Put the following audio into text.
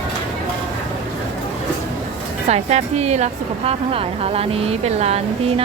สายแซบที่รักสุขภาพทั้งหลายนะคะ ร้านนี้เป็นร้านที่น่า